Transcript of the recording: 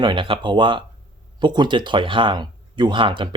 หน่อยนะครับ เพราะว่า พวกคุณจะถอยห่างอยู่ห่างกัน